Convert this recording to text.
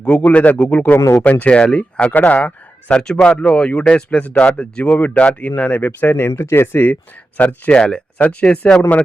Google లేదా Google క్రోమ్ను open చేయాలి. అక్కడ సెర్చ్ బార్లో udiseplus.gov.in అనే వెబ్సైట్ని ఎంటర్ చేసి సెర్చ్ చేయాలి. సెర్చ్ చేస్తే అప్పుడు మనకు